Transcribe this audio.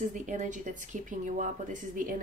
Is the energy that's keeping you up, or this is the energy.